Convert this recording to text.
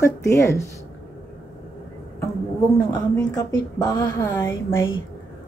At this. Ang bubong ng aming kapitbahay may